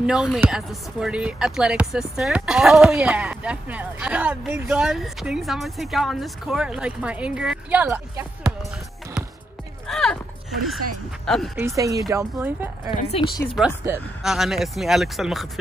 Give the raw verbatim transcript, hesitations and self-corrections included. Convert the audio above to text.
Know me as a sporty, athletic sister. Oh yeah, definitely. I got big guns, things I'm gonna take out on this court, like my anger. يلا. Ah! What are you saying? Um, Are you saying you don't believe it? Or? I'm saying she's rusted. أنا اسمي أليكس المخطفي.